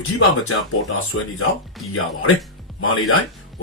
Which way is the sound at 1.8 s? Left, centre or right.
Centre.